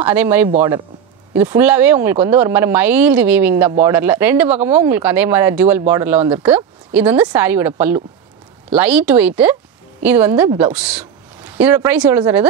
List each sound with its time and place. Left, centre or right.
0.0 s speech: centre